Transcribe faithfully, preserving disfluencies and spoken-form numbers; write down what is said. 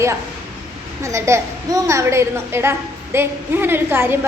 എന്നിട്ട് മൂങ്ങ അവിടെ ഇരുന്നു. എടാ ദേ, ഞാനൊരു കാര്യം.